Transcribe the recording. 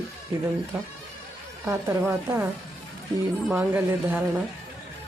ఇదంతా. ఆ తర్వాత ఈ మాంగళ్య ధారణ.